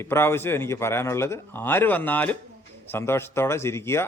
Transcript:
ഇപ്രാവശ്യം എനിക്ക് പറയാനുള്ളത്, ആര് വന്നാലും സന്തോഷത്തോടെ ചിരിക്കുക.